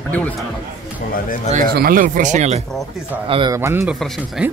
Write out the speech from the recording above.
അടിപൊളി സാധനമാണ്, നല്ല റിഫ്രഷിംഗ് അല്ലേ? അതെ അതെ, വൺ റിഫ്രഷിംഗ്.